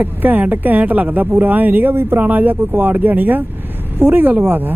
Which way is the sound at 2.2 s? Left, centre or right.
Right.